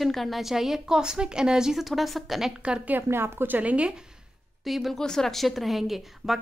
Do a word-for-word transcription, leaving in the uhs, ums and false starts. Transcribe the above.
करना चाहिए। Cosmic energy से थोड़ा सा कनेक्ट करके अपने आप को चलेंगे तो ये बिल्कुल सुरक्षित रहेंगे। बाकी।